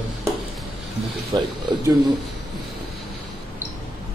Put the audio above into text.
বুকে ফ্রাই করার জন্য।